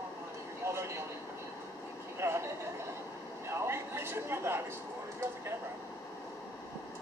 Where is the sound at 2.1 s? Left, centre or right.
Right.